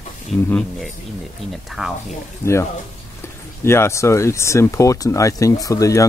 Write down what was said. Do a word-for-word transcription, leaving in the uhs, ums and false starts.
in, in the in the in the town here. Yeah. Yeah, so it's important, I think, for the young.